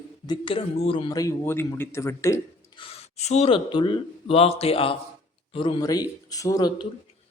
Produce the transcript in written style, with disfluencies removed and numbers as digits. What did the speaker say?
திக்ரை 100 முறை ஓதி முடித்துவிட்டு சூரத்துல் வாக்கிஆ ஒரு முறை, சூரத்துல்